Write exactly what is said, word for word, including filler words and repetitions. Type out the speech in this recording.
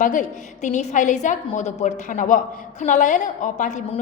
Bagui tini phailaijak Madhupur thanao khwnalayano o patimungno.